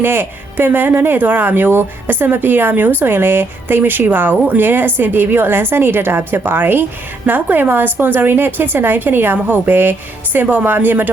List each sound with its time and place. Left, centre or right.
0.0 s speech: right